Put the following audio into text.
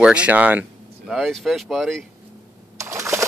Work, Sean. Nice fish, buddy.